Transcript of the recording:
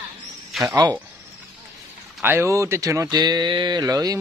Hais aub. Aiv, teb chaws no ces lawv.